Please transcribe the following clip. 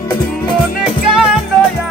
মনে কেন?